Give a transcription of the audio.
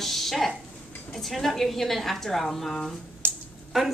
Shit. It turned out you're human after all, Mom.